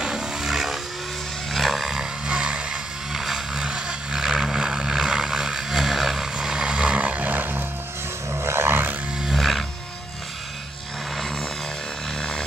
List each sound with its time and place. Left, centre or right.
0.0 s roaring cats: centre
1.5 s music: centre
2.2 s a sound: right
3.1 s vehicle: centre
3.5 s vehicle: right; by 6.2 s centre
6.3 s vehicle: right
8.3 s a sound: right
9.3 s wild animals: centre
12.2 s a sound: centre